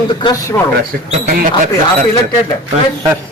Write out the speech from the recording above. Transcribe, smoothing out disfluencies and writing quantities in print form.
ಒಂದು ಕ್ರಶ್ ಮಾಡು. Elected.